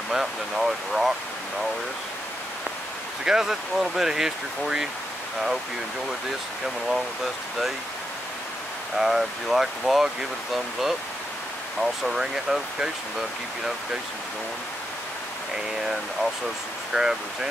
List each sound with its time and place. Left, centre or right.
0.1 s speech: centre
3.3 s speech: centre
8.9 s speech: centre
16.9 s speech: centre